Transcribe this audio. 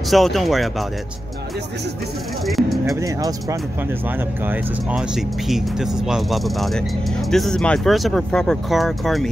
So don't worry about it. No, this is Everything else front and front is lineup, guys, is honestly peak. This is what I love about it. This is my first ever proper car meet.